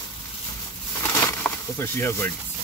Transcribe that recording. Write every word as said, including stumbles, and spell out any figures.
Looks like she has like